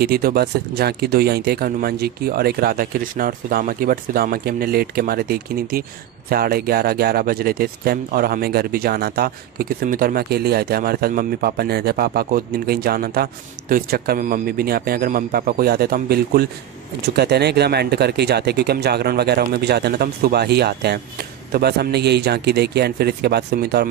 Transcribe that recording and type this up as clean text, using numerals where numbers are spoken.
थी। तो बस झांकी दो ही आई थी, एक हनुमान जी की और एक राधा कृष्णा और सुदामा की। बट सुदामा की हमने लेट के मारे देखी नहीं थी। 11:30 11 बज रहे थे इस टाइम और हमें घर भी जाना था क्योंकि सुमित और मैं अकेले ही आए थे, हमारे साथ मम्मी पापा नहीं आए थे। पापा को उस दिन कहीं जाना था तो इस चक्कर में मम्मी भी नहीं आ पाई। अगर मम्मी पापा कोई आते तो हम बिल्कुल जो कहते हैं ना एकदम एंड करके ही जाते हैं, क्योंकि हम जागरण वगैरह में भी जाते हैं ना तो हम सुबह ही आते हैं। तो बस हमने यही झांकी देखी एंड फिर इसके बाद सुमित और